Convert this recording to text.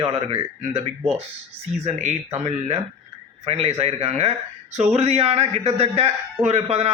இந்த Bigg Boss season 8 தமிழில் finalise ஆகியிருக்காங்க. ஸோ உறுதியான கிட்டத்தட்ட ஒரு 16.